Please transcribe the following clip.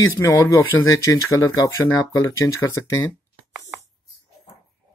इसमें और भी ऑप्शन है, चेंज कलर का ऑप्शन है, आप कलर चेंज कर सकते हैं।